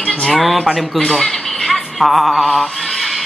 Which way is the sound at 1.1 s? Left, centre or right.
Centre.